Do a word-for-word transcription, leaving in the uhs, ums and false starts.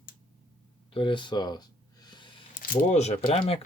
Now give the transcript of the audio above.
Торісас. Боже, прям як.